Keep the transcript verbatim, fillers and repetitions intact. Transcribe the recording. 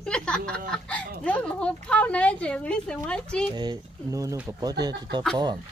Nếu mà không phao này chỉ vì sao mà chi. Ê, nu nu có bao nhiêu chỉ tao có.